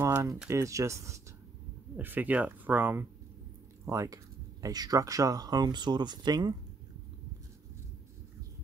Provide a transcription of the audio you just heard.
One is just a figure from like a structure home sort of thing.